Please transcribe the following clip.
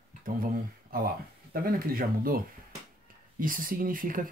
Então vamos, olha lá. Tá vendo que ele já mudou? Isso significa que